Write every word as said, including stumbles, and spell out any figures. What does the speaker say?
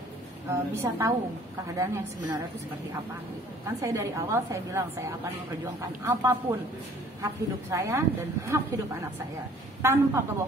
Uh, bisa tahu keadaan yang sebenarnya itu seperti apa. Gitu. Kan saya dari awal saya bilang saya akan memperjuangkan apapun hak hidup saya dan hak hidup anak saya tanpa kebohongan.